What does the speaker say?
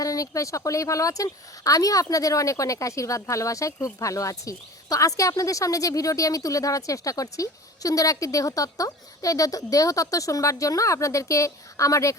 ভাই সকলেই ভালো আছেন। আমিও আপনাদের অনেক অনেক আশীর্বাদ ভালোবাসায় খুব ভালো আছি। তো আজকে আপনাদের সামনে যে ভিডিওটি আমি তুলে ধরার চেষ্টা করছি, সুন্দর একটি দেহতত্ত্ব। তো এই দেহতত্ত্ব শুনবার জন্য আপনাদেরকে আমার রেখা।